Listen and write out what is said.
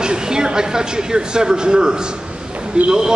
You here, I cut you here, it severs nerves. You no